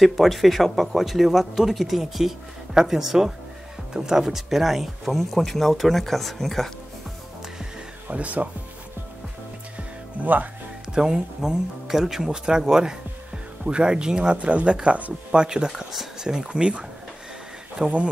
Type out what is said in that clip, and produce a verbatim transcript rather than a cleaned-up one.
Você pode fechar o pacote e levar tudo que tem aqui. Já pensou? Então tá, vou te esperar, hein? Vamos continuar o tour na casa. Vem cá. Olha só. Vamos lá. Então, vamos, quero te mostrar agora o jardim lá atrás da casa, o pátio da casa. Você vem comigo? Então vamos lá.